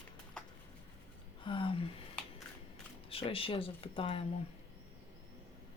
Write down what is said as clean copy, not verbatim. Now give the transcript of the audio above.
Що ще запитаємо?